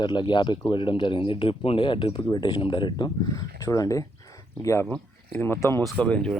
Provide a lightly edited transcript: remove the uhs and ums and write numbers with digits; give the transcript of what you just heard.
అట్లా గ్యాప్ ఎక్కువ పెట్టడం జరిగింది. డ్రిప్ ఉండే ఆ డ్రిప్కి పెట్టేసినాం డైరెక్ట్. చూడండి గ్యాప్, ఇది మొత్తం మూసుకుపోయింది చూడండి.